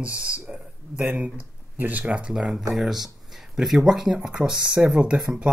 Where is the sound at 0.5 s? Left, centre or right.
Right.